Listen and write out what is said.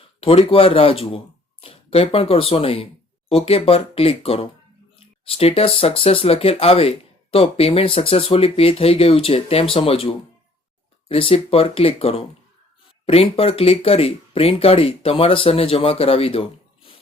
થોડીક વાર રાહ જુઓ. કંઈ પણ કરશો નહીં. ઓકે પર ક્લિક કરો. સ્ટેટસ સક્સેસ લખેલ આવે તો payment successfully pay થઈ ગયું છે તેમ સમજવું. રિસિપ્ટ પર ક્લિક કરો. પ્રિન્ટ પર ક્લિક કરી પ્રિન્ટ કાઢી તમારા સરને જમા કરાવી દો.